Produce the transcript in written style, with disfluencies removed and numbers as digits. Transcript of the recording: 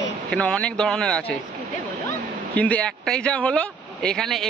এখানে অনেক ধরনের আছে, কিন্তু একটাই যা হলো এখানে।